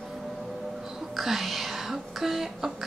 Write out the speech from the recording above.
Ok.